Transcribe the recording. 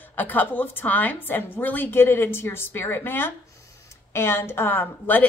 a couple of times and really get it into your spirit, man, and let